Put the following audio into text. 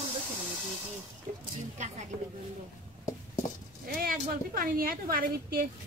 এই এক বালতি পানি নিয়ে আয় তো বাড়ি ভিত্তে।